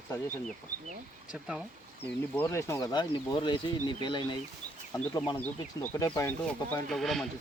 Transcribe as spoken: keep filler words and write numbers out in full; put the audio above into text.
Suggestion చెప్పండి. చెప్తాము. నువ్వు ఇన్ని బోర్లు వేసినావు కదా, ఇన్ని బోర్లు వేసి ఇన్ని ఫెయిల్ అయినాయి. అందులో మనం చూపించింది ఒకటే పాయింట్, ఒక పాయింట్లో కూడా మంచి.